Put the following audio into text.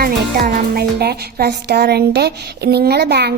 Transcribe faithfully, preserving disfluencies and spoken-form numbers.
ആണ് കേട്ടോ നമ്മളുടെ റെസ്റ്റോറൻറ്റ്. നിങ്ങൾ ബാംഗ്ലൂർ.